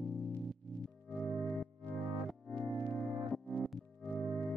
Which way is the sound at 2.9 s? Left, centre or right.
Centre.